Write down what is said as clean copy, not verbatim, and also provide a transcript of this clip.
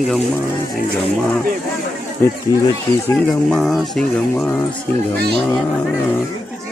சிங்கம்மா சிங்கம்மா, வெற்றி வெற்றி சிங்கம்மா சிங்கம்மா சிங்கம்மா.